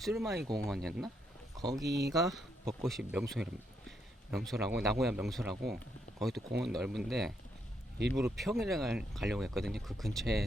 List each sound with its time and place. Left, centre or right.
0.0 s speech: centre
1.9 s speech: right
2.1 s speech: centre